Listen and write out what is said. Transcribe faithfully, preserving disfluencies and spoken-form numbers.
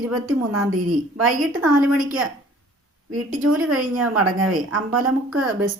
ഇരുപത്തിമൂന്നാം തീയതി വൈകിട്ട് നാല് മണിക്ക് വീട്ടുജോലി കഴിഞ്ഞ് മടങ്ങവേ അമ്പലമുക്ക് ബസ്.